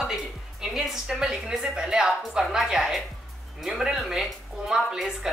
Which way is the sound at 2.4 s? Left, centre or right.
Centre.